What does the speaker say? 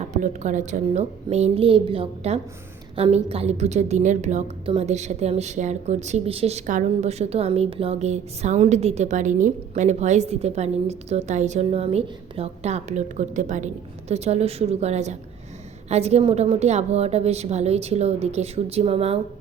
Upload করার জন্য। Mainly এই ব্লগটা আমি কালী পুজোর দিনের ব্লগ তোমাদের সাথে আমি শেয়ার করছি। বিশেষ কারণবশত আমি ব্লগে সাউন্ড দিতে পারিনি, মানে ভয়েস দিতে পারিনি, তো তাই জন্য আমি ব্লগটা আপলোড করতে পারিনি। তো চলো শুরু করা যাক। আজকে মোটামুটি আবহাওয়াটা বেশ ভালোই ছিল, ওদিকে সূর্যি মামাও।